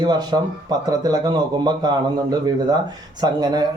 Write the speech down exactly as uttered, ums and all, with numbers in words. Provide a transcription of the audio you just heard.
ഈ വർഷം പത്രത്തിലൊക്കെ നോക്കുമ്പോൾ കാണുന്നുണ്ട് വിവിധ സംഘടന.